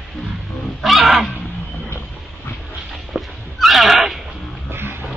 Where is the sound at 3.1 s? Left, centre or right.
Centre.